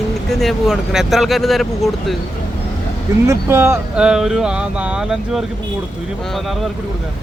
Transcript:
എനിക്ക് എന്തിനാ പൂ കൊടുക്കണേ? എത്ര ആൾക്കാർക്ക് ഇതുവരെ പൂ കൊടുത്ത്? ഇന്നിപ്പോ ഒരു 4-5 പേർക്ക് പൂ കൊടുത്തു. ഇനി 16 പേർക്ക് കൂടി കൊടുക്കാൻ.